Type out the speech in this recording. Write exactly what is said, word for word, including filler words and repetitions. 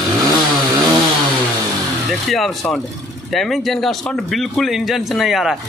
देखिए आप sound, timing chain का साउंड बिल्कुल इंजन से नहीं आ रहा है।